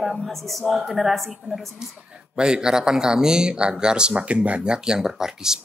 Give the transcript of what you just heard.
Mahasiswa generasi penerus ini seperti apa? Baik, harapan kami agar semakin banyak yang berpartisipasi.